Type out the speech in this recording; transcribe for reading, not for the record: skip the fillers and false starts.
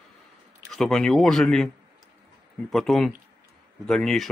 Чтобы они ожили. И потом в дальнейшем.